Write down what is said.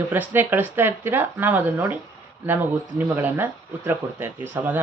ಪ್ರಶ್ನೆ ಕಳಿಸ್ತಾ ಇರ್ತೀರಾ, ನಾವು ಅದನ್ನು ನೋಡಿ ನಿಮಗಳನ್ನು ಉತ್ತರ ಕೊಡ್ತಾ ಇರ್ತೀವಿ, ಸಮಾಧಾನ.